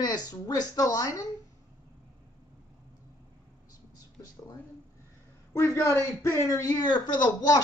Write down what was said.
Ristolainen. We've got a banner year for the